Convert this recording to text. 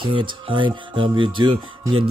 Can't hide, how you do.